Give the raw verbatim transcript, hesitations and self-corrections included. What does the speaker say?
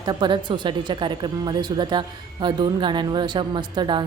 आता परत सोसायटीच्या कार्यक्रमामध्ये सुद्धा त्या दोन गाण्यांवर अशा मस्त डान्स.